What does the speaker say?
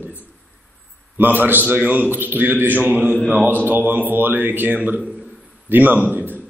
Deydi. Man farishtalarga kutib turinglar 5-10 minut, man hozir tavbamni qilib olay, keyin bir deymanmi deydi.